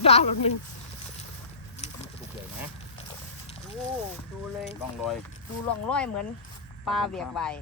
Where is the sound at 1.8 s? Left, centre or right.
Centre.